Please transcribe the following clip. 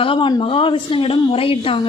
பகவான் மகாவிஷ்ணுவிடம் முறையிட்டாங்க.